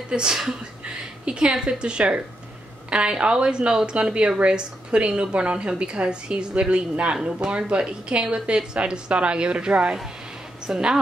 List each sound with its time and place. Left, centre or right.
0.1 s a woman's voice: centre